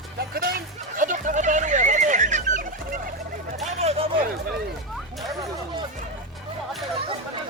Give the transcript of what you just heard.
자, 그 다음 가족 다 가서 하는 거야. 4번. 4번, 4번.